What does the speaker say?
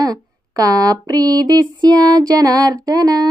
కా ప్రీతి స్యాజ్జనార్దన.